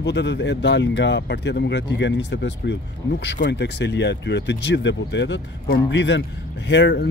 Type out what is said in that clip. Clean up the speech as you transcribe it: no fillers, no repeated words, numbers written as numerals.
Deputetët e dalë nga Partia Demokratike në 25 prill nuk shkojnë tek selia e tyre, të gjithë deputetët, por mblidhen herë.